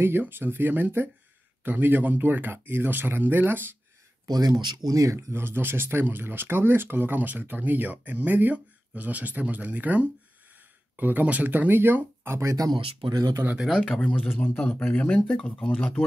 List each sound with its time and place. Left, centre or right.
0.0 s speech: right
4.3 s speech: right
5.3 s speech: right
12.4 s speech: right
14.0 s speech: left